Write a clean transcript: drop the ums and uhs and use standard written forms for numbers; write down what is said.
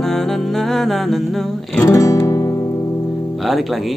Na na na na na na. Balik lagi.